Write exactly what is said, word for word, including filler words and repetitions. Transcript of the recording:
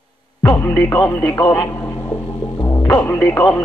Come the come the come. Come the come.